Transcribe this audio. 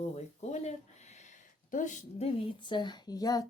Колір. Тож дивіться, як.